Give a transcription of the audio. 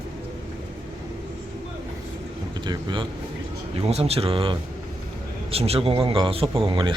이렇게 되어 있고요. 2037은 침실 공간과 소파 공간이.